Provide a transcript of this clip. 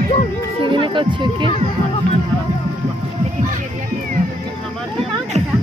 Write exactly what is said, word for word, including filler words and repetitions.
सेदिने का छेके।